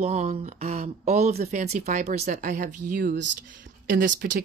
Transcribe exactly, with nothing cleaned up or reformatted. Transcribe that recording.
Along um, all of the fancy fibers that I have used in this particular.